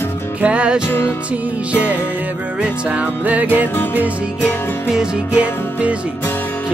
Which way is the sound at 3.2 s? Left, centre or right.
Right.